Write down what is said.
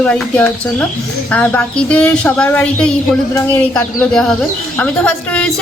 বাড়ি দেওয়ার জন্য। আর বাকিদের সবার বাড়িতে এই হলুদ রঙের এই কার্ডগুলো দেওয়া হবে। আমি তো ফার্স্টে ভেবেছিলাম।